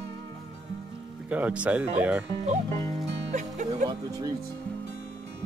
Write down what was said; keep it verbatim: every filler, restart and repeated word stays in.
Look how excited they are. They want the treats.